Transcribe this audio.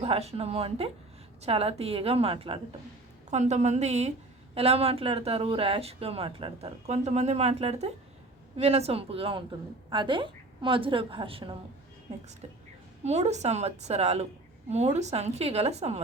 భాషణము అంటే చాలా తీయగా మాట్లాడటం. కొంతమంది ఎలా మాట్లాడతారు? ర్యాష్గా మాట్లాడతారు. కొంతమంది మాట్లాడితే వినసొంపుగా ఉంటుంది. అదే మధుర భాషణము. నెక్స్ట్, 3 సంవత్సరాలు, 3 సంఖ్య గల సంవత్సరాలు.